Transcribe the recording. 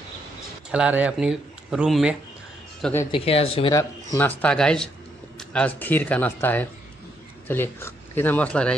खिला रहे हैं अपनी रूम में। तो देखिए आज मेरा नाश्ता गाइज, आज खीर का नाश्ता है। चलिए कितना मस्त लग रहा है।